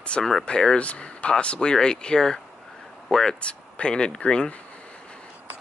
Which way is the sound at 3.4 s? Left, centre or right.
Left.